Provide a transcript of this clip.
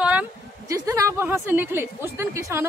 दौरान जिस दिन आप वहां से निकले उस दिन किसानों।